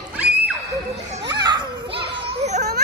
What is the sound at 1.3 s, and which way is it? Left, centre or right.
Children playing, centre.